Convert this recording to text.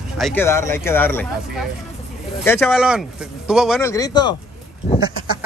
Hay que darle, hay que darle. Así es. ¿Qué, chavalón? ¿Tuvo bueno el grito?